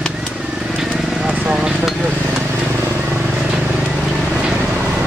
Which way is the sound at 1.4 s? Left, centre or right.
Centre.